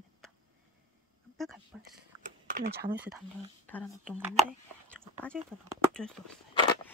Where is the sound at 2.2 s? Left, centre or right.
Centre.